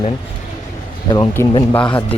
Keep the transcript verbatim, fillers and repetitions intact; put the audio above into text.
এবং কিনবেন বাঁ হাত দিয়ে।